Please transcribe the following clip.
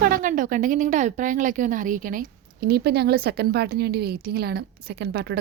പടം കണ്ടോ? കണ്ടെങ്കിൽ നിങ്ങളുടെ അഭിപ്രായങ്ങളൊക്കെ ഒന്ന് അറിയിക്കണേ. ഇനിയിപ്പോൾ ഞങ്ങൾ സെക്കൻഡ് പാർട്ടിന് വേണ്ടി വെയിറ്റിങ്ങിലാണ്. സെക്കൻഡ് പാർട്ടോടെ.